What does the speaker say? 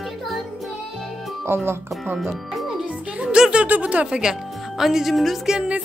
Anne. Allah kapandı. Anne rüzgarın. Dur dur dur, bu tarafa gel. Anneciğim, rüzgarın.